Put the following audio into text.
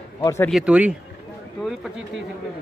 और सर ये तोरी? तोरी 25-30 रुपये।